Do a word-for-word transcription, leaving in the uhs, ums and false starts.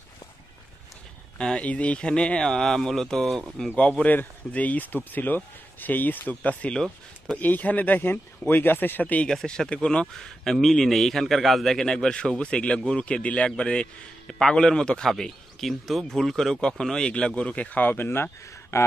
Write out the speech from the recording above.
এই যে এইখানে মূলত গোবরের যে স্তূপ ছিল সেই স্তূপটা ছিল। তো এইখানে দেখেন ওই গাছের সাথে এই গাছের সাথে কোনো মিলই নেই। এখানকার গাছ দেখেন একবার সবুজ, এগুলা গরুকে দিলে একবারে পাগলের মতো খাবে, কিন্তু ভুল করেও কখনো এগুলা গরুকে খাওয়াবেন না।